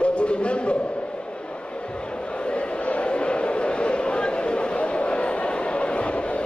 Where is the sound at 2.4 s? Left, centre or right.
Left.